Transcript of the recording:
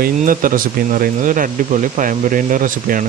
ഇന്നത്തെ റെസിപ്പി എന്ന് പറയുന്നത് ഒരു അടിപൊളി പഴംപൊരീന്റെ റെസിപ്പിയാണ്.